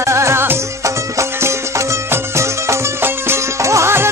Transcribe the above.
ओ हर।